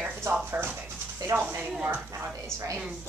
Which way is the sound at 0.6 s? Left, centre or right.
Right.